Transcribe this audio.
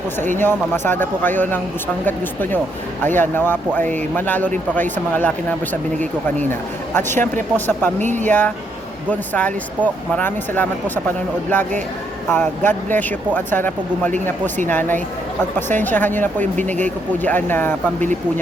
Po sa inyo, mamasada po kayo ng hanggat gusto nyo. Ayan, nawa po ay manalo rin po kayo sa mga lucky numbers na binigay ko kanina. At syempre po sa pamilya Gonzales po, maraming salamat po sa panonood lagi. God bless you po at sana po gumaling na po si nanay. Pagpasensyahan nyo na po yung binigay ko po dyan na pambili po niya.